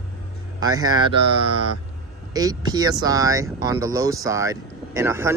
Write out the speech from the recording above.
I had 8 PSI on the low side and